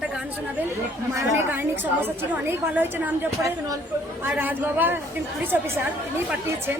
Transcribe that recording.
গান শোনাবেন। মায়ের অনেক গাইনিক সমস্যা ছিল, অনেক ভালো হয়েছে নাম জপ করে। আর রাজবাবা একজন পুলিশ অফিসার, তিনি পাঠিয়েছেন।